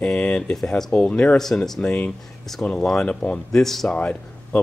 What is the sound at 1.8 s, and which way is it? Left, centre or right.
Speech, centre.